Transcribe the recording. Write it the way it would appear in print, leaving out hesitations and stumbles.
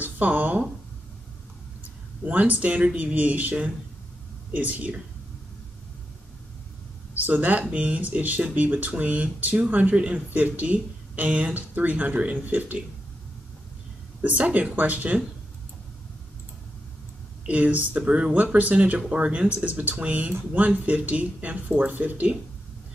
Fall, one standard deviation is here. So that means it should be between 250 and 350. The second question is what percentage of organs is between 150 and 450?